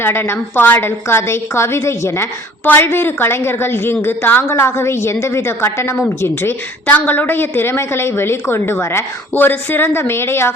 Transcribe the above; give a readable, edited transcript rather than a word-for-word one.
நடனம், பாடல், கதை, கவிதை என பல்வேறு கலைஞர்கள் இங்கு தாங்களாகவே எந்தவித கட்டணமும் இன்றி தங்களுடைய திறமைகளை வெளிக்கொண்டு வர ஒரு சிறந்த மேடையாக.